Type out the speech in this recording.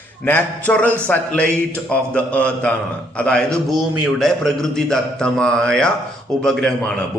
Natural satellite of the earth ആണ്. അതായത് ഭൂമിയുടെ പ്രകൃതിദത്തമായ ഉപഗ്രഹമാണ്.